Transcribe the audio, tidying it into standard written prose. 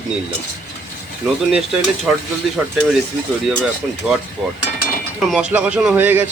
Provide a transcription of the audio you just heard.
নিলাম। নতুন স্টাইলে শর্ট জলদি শর্ট টাইমে রেসিপি তৈরি হবে এখন ঝটপট। মশলা কষানো হয়ে গেছে।